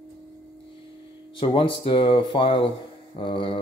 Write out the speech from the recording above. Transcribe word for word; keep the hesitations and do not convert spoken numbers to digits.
So once the file uh,